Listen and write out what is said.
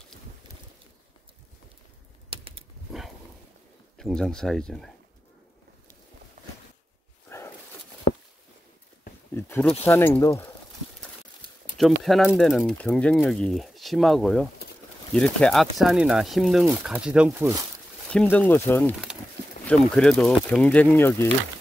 정상 사이즈네. 이 두릅 산행도 좀 편한 데는 경쟁력이 심하고요. 이렇게 악산이나 힘든 가시덩굴 힘든 곳은 좀 그래도 경쟁력이